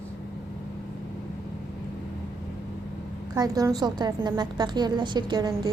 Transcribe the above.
Koridorun sol tərəfində mətbəx yerləşir, göründüyü.